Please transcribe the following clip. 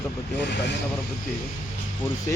பற்றி, ஒரு தனிநபரை பற்றி ஒரு.